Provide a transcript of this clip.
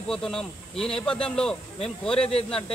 పోతున్నాం. ఈ నేపథ్యంలో మేము కోరేది ఏంటంటే.